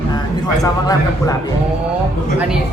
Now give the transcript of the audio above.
คิดฮอดสาวฝั่งลำกับกุหลาบแดง โอ้ อันนี้